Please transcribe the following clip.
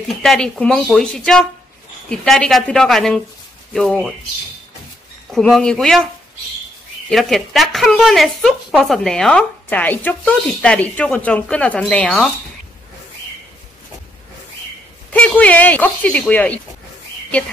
뒷다리 구멍 보이시죠? 뒷다리가 들어가는 요 구멍이고요. 이렇게 딱 한 번에 쑥 벗었네요. 자, 이쪽도 뒷다리, 이쪽은 좀 끊어졌네요. 태구의 껍질이고요. 이게